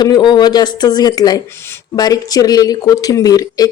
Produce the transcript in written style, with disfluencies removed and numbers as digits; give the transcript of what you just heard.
मी ओवा जास्तच घेतलाय. बारीक चिरलेली कोथिंबीर, एक.